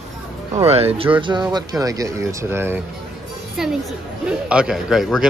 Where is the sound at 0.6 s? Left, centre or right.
Right.